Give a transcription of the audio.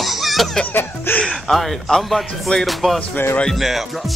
Alright, I'm about to play the boss man right now.